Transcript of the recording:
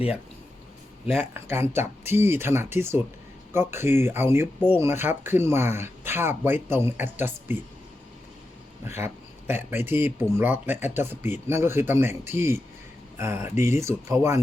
ยด และการจับที่ถนัดที่สุดก็คือเอานิ้วโป้งนะครับ ขึ้นมาทาบไว้ตรง adjust speed นะครับ แตะไปที่ปุ่มล็อกและ adjust speed นั่นก็คือตำแหน่งที่ ดีที่สุดเพราะว่า